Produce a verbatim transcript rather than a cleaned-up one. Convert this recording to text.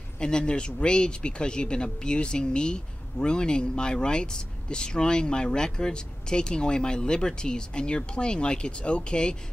And then there's rage because you've been abusing me, ruining my rights, destroying my records, taking away my liberties, and you're playing like it's okay.